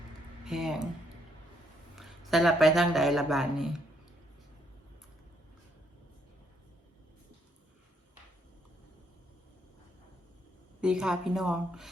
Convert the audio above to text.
แพง ใส่ละไปทางใดละบาดนี้ ดีค่ะพี่น้อง